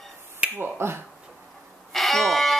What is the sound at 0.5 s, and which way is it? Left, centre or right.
Speech, right.